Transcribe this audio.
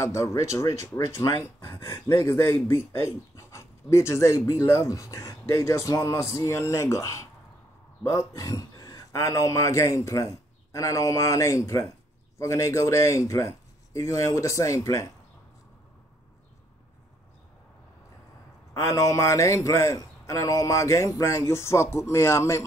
The rich, rich, rich man. Niggas, they be, hey, bitches, they be loving. They just wanna see a nigga. But I know my game plan, and I know my name plan. Fucking nigga with the aim plan. If you ain't with the same plan. I know my name plan, and I know my game plan. You fuck with me, I make